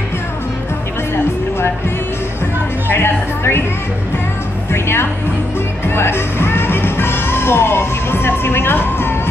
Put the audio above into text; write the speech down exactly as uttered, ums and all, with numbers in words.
Few more steps, good work. Straight out, that's three. Three now. Good work. Four. Few more steps here, winger.